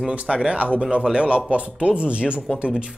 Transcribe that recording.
Meu Instagram, @inovaleo, lá eu posto todos os dias um conteúdo diferente.